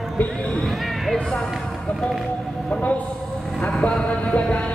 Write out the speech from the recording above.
Bini, Esan, Kemung, Menus, Akbar dan juga Dani.